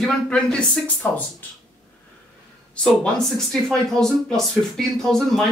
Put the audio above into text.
Given 26,000. So 165,000 plus 15,000.